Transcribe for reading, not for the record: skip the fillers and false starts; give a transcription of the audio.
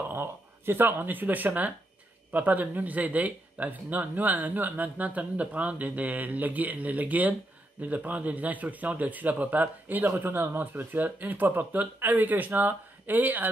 C'est ça, on est sur le chemin. Prabhupada est venu nous aider. Ben, non, nous, maintenant, c'est à nous de prendre le guide, de prendre les instructions de Srila Prabhupada et de retourner dans le monde spirituel une fois pour toutes. Hare Krishna et à